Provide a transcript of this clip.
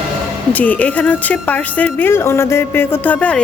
জি, এখানে হচ্ছে পার্সের বিল ওনাদের পে করতে হবে আর।